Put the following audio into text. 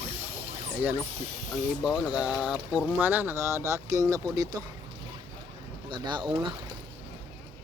Ayan oh, ang iba oh, nakapurma na, nakadaking na po dito. Nakadaong na.